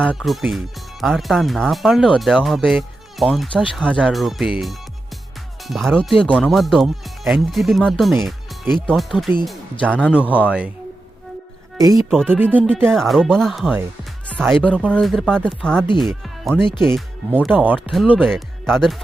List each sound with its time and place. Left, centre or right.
0.0 s speech: centre
10.3 s speech: centre
11.8 s speech: centre
12.1 s speech: centre
12.4 s speech: centre